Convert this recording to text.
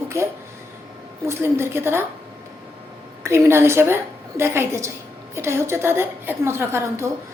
বুকে মুসলিমদেরকে তারা ক্রিমিনাল হিসেবে দেখাইতে চায়। এটাই হচ্ছে তাদের একমাত্র কারণ। তো।